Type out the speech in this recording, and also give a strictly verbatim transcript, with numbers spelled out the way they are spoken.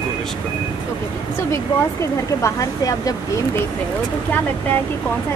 को विश करूँ। Okay, so big boss के घर के बाहर से आप जब गेम देख रहे हो तो क्या लगता है कि कौन सा?